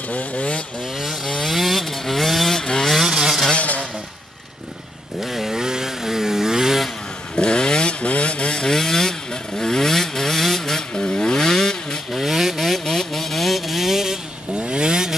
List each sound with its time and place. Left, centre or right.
0.1 s vehicle: left
0.9 s chainsaw: centre
2.9 s vehicle: centre
3.4 s a sound: left
5.2 s vehicle: centre
7.3 s vehicle: centre
10.9 s vehicle: centre
12.1 s vehicle: centre